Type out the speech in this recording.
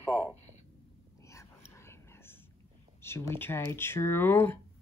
False. We have a minus. Should we try true?